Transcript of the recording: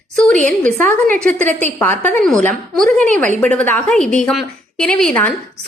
சூரியன் விசாக நட்சத்திரத்தை பார்ப்பதன் மூலம் முருகனை வழிபடுவதாக ஐதீகம். எனவேதான்.